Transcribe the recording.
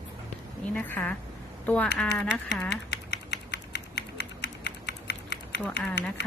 นี่นะคะ ตัว R นะคะ ตัว R นะคะ